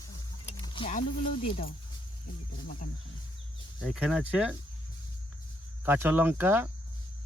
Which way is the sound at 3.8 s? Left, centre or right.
Centre.